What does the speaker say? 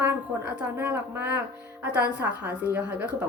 ากๆทุกคนอาจารย์น่ารักมาก อาจารย์สาขาซีอะค่ะก็คือแบบ